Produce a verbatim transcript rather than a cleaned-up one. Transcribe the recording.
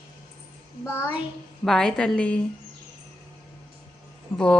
Bye. Bye తల్లి. బో.